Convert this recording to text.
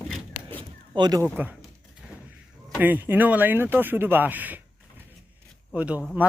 ও দেখউক্কা। এই, ইনো বলা, ইনো তো শুধু বাঁশ। ওই তো।